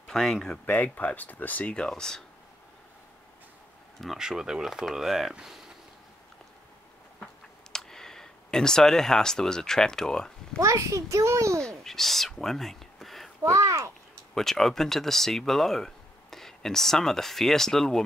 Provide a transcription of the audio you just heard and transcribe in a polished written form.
Playing her bagpipes to the seagulls. I'm not sure what they would have thought of that. Inside her house there was a trapdoor. What's she doing? She's swimming. Why? Which opened to the sea below. In summer the fierce little woman